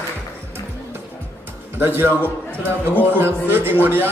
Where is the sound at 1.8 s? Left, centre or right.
Right.